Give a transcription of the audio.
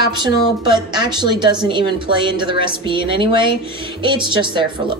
Optional, but actually doesn't even play into the recipe in any way. It's just there for looks.